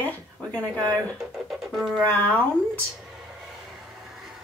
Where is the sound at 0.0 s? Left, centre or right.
Left.